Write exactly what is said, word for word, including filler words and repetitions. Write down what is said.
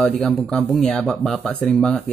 Di kampung-kampung ya, bapak sering banget.